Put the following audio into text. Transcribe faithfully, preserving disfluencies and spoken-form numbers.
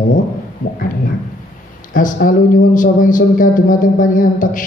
Mu'allaq. As'alu nyuwun sapa ingsun kadumateng panjenengan.